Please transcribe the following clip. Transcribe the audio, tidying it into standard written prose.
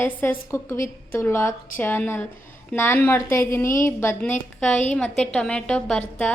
SS Cook with Vlog channel. ನಾನು ಮಾಡ್ತಾಯಿದ್ದೀನಿ ಬದನೆಕಾಯಿ ಮತ್ತು ಟೊಮೆಟೊ ಭರ್ತಾ.